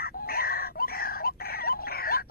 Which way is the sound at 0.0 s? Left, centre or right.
Left.